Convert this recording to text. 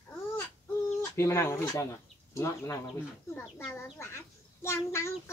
ພີ່ມານັ່ງນະພີ່ເຈົ້ານະ ເນາະ ມານັ່ງນະພີ່.